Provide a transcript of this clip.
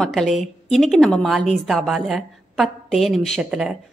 மக்களே, இன்னைக்கு நம்ம மாலினிஸ் தாபால 10 நிமிஷத்தில்.